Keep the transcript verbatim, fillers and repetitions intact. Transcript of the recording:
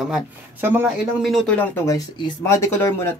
Naman. So, mga ilang minuto lang to guys, is mga decolor mo na.